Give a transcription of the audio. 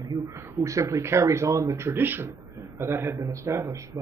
Who simply carries on the tradition that had been established.